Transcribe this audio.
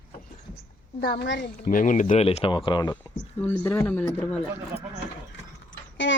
మేము కూడా నిద్ర లేచినాం ఒక రౌండ్. నువ్వు నిద్రపోయినా, మేము నిద్రపోలే.